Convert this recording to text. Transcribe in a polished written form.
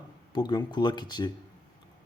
Bugün kulak içi.